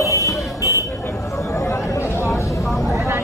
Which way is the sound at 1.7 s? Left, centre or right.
Left.